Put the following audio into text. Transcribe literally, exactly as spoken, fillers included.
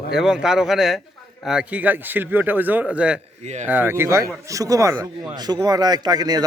এবং তার ওখানে আহ, কি গা- শিল্পী ওটা ওই যে যে, আহ, কি কয়, সুকুমার রায়, সুকুমার রায় তাকে নিয়ে।